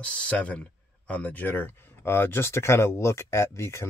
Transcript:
7 on the jitter. Just to kind of look at the